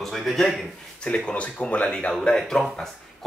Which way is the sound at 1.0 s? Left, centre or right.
Centre.